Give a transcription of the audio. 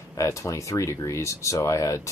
at 23 degrees, so I had